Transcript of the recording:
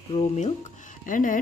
Raw milk and add.